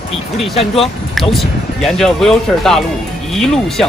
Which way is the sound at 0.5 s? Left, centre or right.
Left.